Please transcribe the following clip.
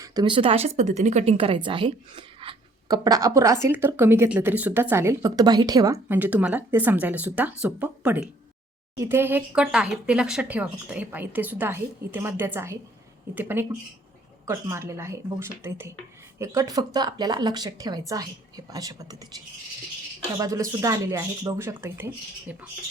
तुम्ही सुद्धा अशाच पद्धतीने कटिंग करायचं आहे. कपडा अपुरा असेल तर कमी घेतलं तरीसुद्धा चालेल, फक्त बाही ठेवा म्हणजे तुम्हाला ते समजायला सुद्धा सोपं पडेल. इथे हे कट आहेत ते लक्षात ठेवा फक्त. हे पहा, इथे सुद्धा आहे, इथे मध्याचा आहे, इथे पण एक कट मारलेला आहे, बघू शकता. इथे हे कट फक्त आपल्याला लक्षात ठेवायचं आहे. हे पहा, अशा पद्धतीचे ह्या बाजूला सुद्धा आलेले आहेत, बघू शकता इथे. हे पहा.